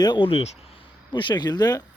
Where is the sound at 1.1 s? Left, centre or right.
Left.